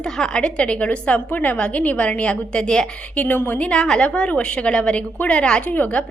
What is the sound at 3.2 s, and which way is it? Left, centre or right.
A woman's voice, left.